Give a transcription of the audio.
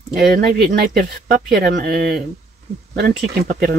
Najpierw papierem, ręcznikiem papierowym.